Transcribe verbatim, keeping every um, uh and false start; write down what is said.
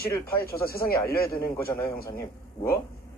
실을 파헤쳐서 세상에 알려야 되는 거잖아요, 형사님. 뭐?